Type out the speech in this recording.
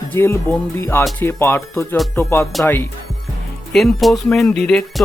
জেলবন্দি আছে পার্থ চট্টোপাধ্যায়। এনফোর্সমেন্ট।